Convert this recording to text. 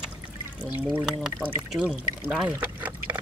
មួយនឹងប៉ាំងជើងដៃ។